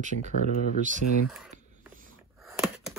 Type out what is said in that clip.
Card I've ever seen.